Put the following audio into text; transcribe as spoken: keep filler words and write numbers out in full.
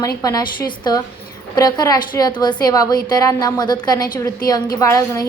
प्रामाणिकपणा, शिस्त, प्रखर राष्ट्रीयत्व, सेवा व इतरांना मदत करण्याची वृत्ती अंगी बाळगणं.